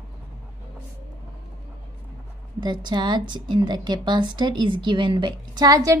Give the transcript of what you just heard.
The charge in the capacitor is given by charge.